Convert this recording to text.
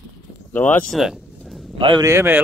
Domaćine, aj vrijeme je.